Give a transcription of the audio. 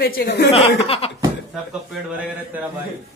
बेचेगा। सबका पेट भरेगा रे तेरा भाई।